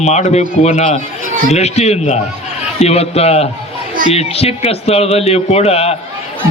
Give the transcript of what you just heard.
ಮಾಡಬೇಕು ಅನ್ನೋ ದೃಷ್ಟಿಯಿಂದ ಇವತ್ತು ಈ ಚಿಕ್ಕ ಸ್ಥಳದಲ್ಲಿ ಕೂಡ.